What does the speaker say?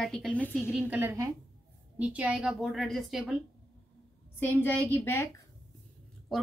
Article में सी green colour है, नीचे आएगा border adjustable, same जाएगी बैक और।